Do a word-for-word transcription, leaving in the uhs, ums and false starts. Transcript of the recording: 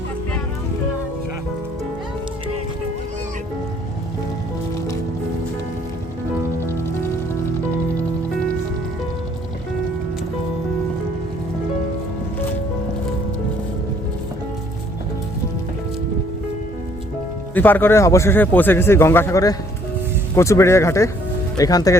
নদী পার করে অবশেষে পৌঁছে গেছি গঙ্গাসাগরে কচুবেড়িয়া ঘাটে। এখান থেকে।